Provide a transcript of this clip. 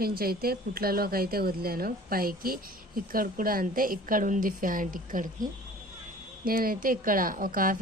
Inch అయితే కుట్లలోకి అయితే వదిలాను పైకి. ఇక్కడ కూడా అంతే, ఇక్కడ ఉంది ప్యాంట్. ఇక్కడికి నేనైతే ఇక్కడ ఒక హాఫ్.